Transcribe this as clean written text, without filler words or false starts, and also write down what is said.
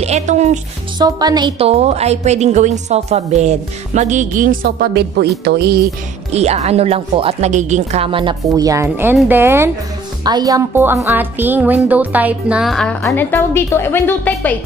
Etong sofa na ito ay pwedeng gawing sofa bed. Magiging sofa bed po ito. I-ano lang po at nagiging kama na po yan. And then, ayan po ang ating window type na, ano tawag dito? Window type ba ito?